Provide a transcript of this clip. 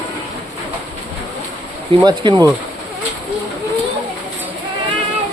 কি মাছ কিনবো?